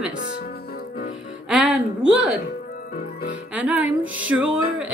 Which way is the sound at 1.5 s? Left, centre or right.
Centre.